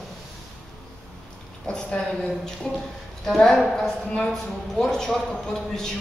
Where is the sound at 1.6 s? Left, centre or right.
Centre.